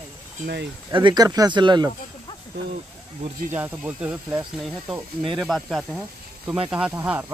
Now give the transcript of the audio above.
नहीं। अब एकर फ्लैश ले लो। तो गुरुजी जहाँ तो बोलते हुए फ्लैश नहीं है, तो मेरे बात पे आते हैं। तो मैं कहा था, हाँ।